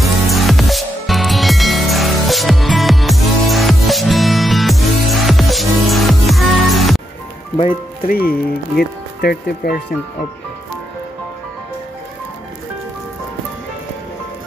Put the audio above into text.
Buy 3, get 30% off.